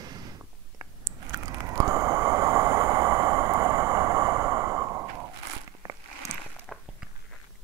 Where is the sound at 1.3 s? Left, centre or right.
Right.